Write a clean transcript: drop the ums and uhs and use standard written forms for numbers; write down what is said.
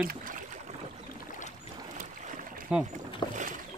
Oh.